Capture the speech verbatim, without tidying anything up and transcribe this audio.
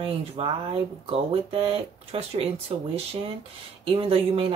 Strange vibe, go with that. Trust your intuition, even though you may not.